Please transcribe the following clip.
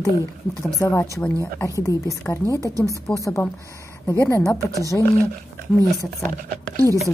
Методом завачивания орхидеи без корней таким способом, наверное, на протяжении месяца. И результат.